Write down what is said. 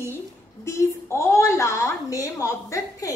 These all are name of the things.